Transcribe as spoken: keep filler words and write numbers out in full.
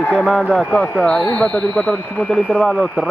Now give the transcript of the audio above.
Che manda Costa in vantaggio di quattordici punti all'intervallo.